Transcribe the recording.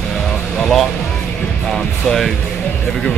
A lot. So have a good.